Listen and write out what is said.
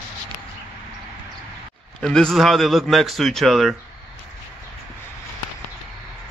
And this is how they look next to each other.